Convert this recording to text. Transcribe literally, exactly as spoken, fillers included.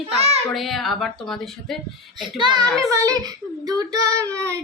তারপরে আবার তোমাদের সাথে একটু পরে আসছি। আমি বলি দুটো।